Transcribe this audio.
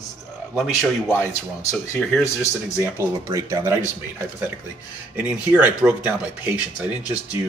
Let me show you why it's wrong. So here's just an example of a breakdown that I just made hypothetically. And in here, I broke it down by patients. I didn't just do